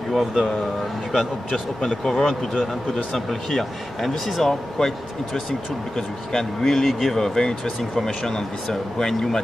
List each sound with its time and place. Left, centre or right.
0.1 s speech: centre
1.5 s speech: centre
7.2 s speech: centre